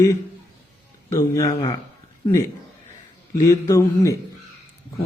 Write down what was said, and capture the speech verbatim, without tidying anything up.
သုညကနှစ် လေး သုံး နှစ်။